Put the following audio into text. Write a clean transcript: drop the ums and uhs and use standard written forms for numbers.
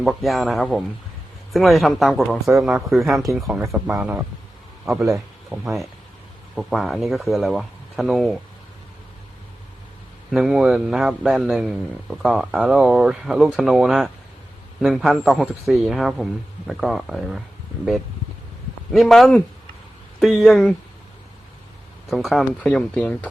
บล็อกหญ้านะครับผม ซึ่งเราจะทำตามกฎของเซิร์ฟนะคือห้ามทิ้งของใน spawn นะครับ เอาไปเลย ผมให้ ปกว่าอันนี้ก็คืออะไรวะธนู10,000นะครับ ได้อันหนึ่งแล้วก็arrow ลูกธนูนะฮะ1,000ต่อ64นะครับผม แล้วก็อะไรวะ bed นี่มัน เตียง สงครามขย่มเตียง